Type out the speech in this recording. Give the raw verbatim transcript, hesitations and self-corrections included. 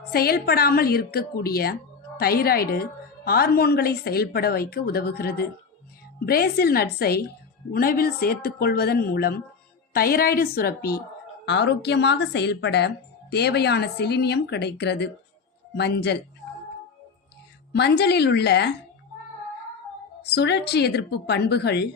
செயல்படாமல் இருக்கக்கூடிய தைராய்டு ஹார்மோன்களை செயல்பட வைக்க உதவுகிறது. பிரேசில் நட்ஸை உணவில் சேர்த்துக்கொள்வதன் மூலம் தைராய்டு சுரப்பி ஆரோக்கியமாக செயல்பட தேவையான செலினியம் கிடைக்கிறது. மஞ்சள். மஞ்சளில் உள்ள சுழற்சி எதிர்ப்பு பண்புகள்.